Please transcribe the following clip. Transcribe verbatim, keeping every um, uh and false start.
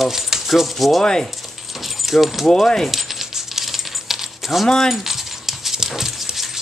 Good boy. Good boy. Come on.